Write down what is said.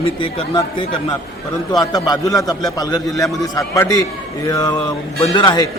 आम्ही ते करणार, ते करणार, परंतु आता बाजूलाच आपल्या पालघर जिल्ह्यामध्ये सातपाटी बंदर आहे.